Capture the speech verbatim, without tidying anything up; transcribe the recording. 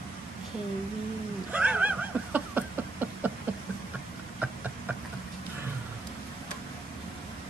เควิน